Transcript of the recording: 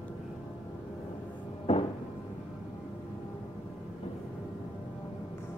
(no speech)